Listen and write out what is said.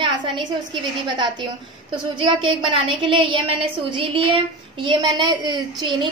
आसानी से उसकी विधि बताती हूँ। तो सूजी का केक बनाने के लिए ये मैंने सूजी ली है, ये मैंने चीनी।